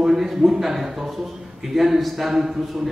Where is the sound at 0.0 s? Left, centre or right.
Centre.